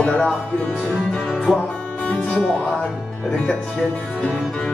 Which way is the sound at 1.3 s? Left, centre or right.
Centre.